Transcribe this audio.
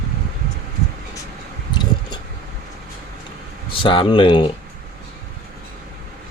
31